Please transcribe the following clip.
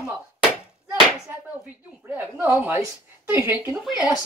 Irmão, não, você vai para o vídeo de um prego. Não, mas tem gente que não conhece.